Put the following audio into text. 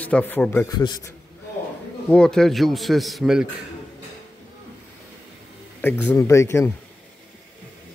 Stuff for breakfast. Water, juices, milk, eggs and bacon.